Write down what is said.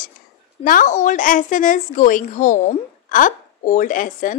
Now old Ahsan is going home. अब old Ahsan